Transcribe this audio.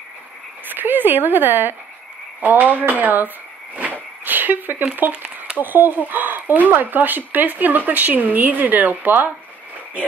It's crazy, look at that. All her nails. She freaking poked the whole, oh my gosh, she basically looked like she needed it, Oppa. Yeah.